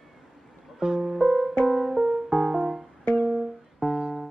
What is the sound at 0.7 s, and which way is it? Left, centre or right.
Music, centre.